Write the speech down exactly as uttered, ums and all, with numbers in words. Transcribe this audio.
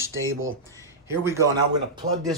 Stable. Here we go. Now we're gonna plug this.